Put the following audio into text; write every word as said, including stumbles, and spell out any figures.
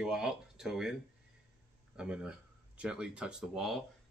Heel out, toe in. I'm gonna gently touch the wall.